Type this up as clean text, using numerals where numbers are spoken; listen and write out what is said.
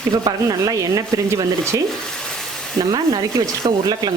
இப்போ பாருங்கள், நல்லா எண்ணெய் பிரிஞ்சு வந்துடுச்சு. நம்ம நறுக்கி வச்சுருக்க உருளைக்கிழங்கு.